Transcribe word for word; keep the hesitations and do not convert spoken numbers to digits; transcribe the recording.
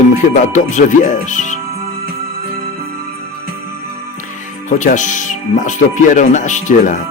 Chyba dobrze wiesz. Chociaż masz dopiero naście lat.